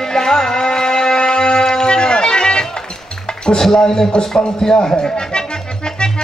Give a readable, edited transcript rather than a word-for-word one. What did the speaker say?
कुछ लाइनें, कुछ पंक्तियां हैं।